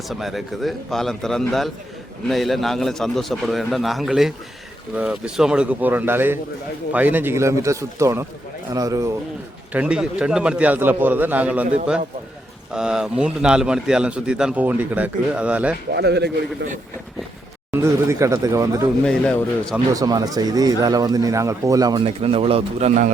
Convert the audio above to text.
இருக்குது. பாலம் திறந்தால் உண்மையில் நாங்களும் சந்தோஷப்பட வேண்டாம். நாங்களே இப்போ விஸ்வமடுக்கு போகிறோண்டாலே 15 கிலோமீட்டர் சுற்றணும். ஆனால் ஒரு 2 மணித்தியாலத்தில் போகிறத நாங்கள் வந்து இப்போ 3-4 மணித்தியாலம் சுற்றி தான் போக வேண்டி கிடக்குது. அதால் வந்து இறுதி கட்டத்துக்கு வந்துட்டு உண்மையில் ஒரு சந்தோஷமான செய்தி. இதால் வந்து நீ நாங்கள் போகலாம் நினைக்கிறோம். எவ்வளோ தூரம் நாங்கள்.